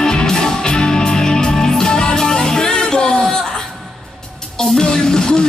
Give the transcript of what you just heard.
Said I got a fever, a million degrees.